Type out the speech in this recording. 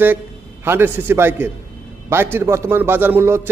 100 CC বাইকের। বাইকটির বর্তমান বাজার মূল্য হচ্ছে।